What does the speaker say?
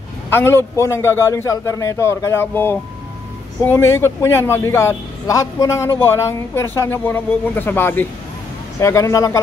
Ang load po nanggagaling sa alternator. Kaya po, kung umiikot po niyan mabigat, lahat po ng ano po, ng pwersa niya po napupunta sa body. Kaya ganun na lang.